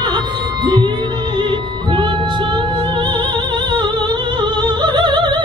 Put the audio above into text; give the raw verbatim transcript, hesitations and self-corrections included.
Direi.